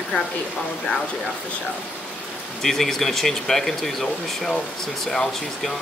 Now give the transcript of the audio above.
The crab ate all of the algae off the shell. Do you think he's going to change back into his older shell since the algae is gone?